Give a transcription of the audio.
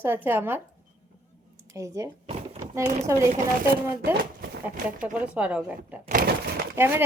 আছে আমার, এই যে না, এগুলো সব রেখে নাও তো, এর মধ্যে একটা একটা করে সরাও একটা ক্যামেরা।